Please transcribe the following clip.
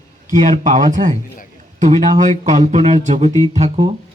কি আর পাওয়া যায়? তুমি না হয় কল্পনার জগতেই থাকো।